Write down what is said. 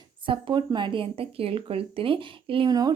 Support ಮಾಡಿ ಅಂತ ಕೇಳ್ಕೊಳ್ತೀನಿ. ಇಲ್ಲಿ ನೀವು.